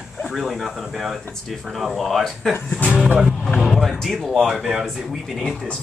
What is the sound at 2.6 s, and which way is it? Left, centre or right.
Speech, left.